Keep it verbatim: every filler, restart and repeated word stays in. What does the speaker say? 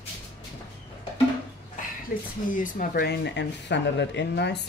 Let me use my brain and funnel it in nicely.